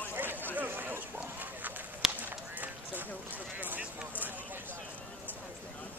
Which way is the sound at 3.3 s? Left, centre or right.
Right.